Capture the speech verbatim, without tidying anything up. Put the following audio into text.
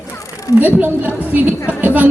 Dyplom dla Filipa.